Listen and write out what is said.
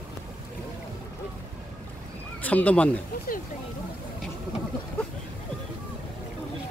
참도 많네.